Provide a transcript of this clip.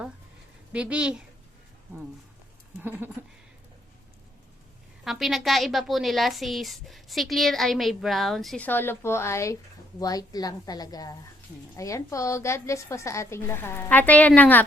Bibi. Ang pinagkaiba po nila, si Clear ay may brown, si Solo po ay white lang talaga. Ayan po, God bless po sa ating lahat. At ayan na nga.